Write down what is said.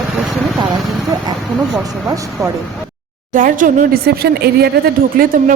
পোর্শনে তারা কিন্তু এখনও বসবাস করে। যার জন্য রিসেপশন এরিয়াটাতে ঢুকলে তোমরা